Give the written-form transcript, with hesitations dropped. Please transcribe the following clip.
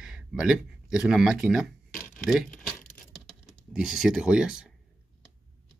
¿Vale? Es una máquina de 17 joyas.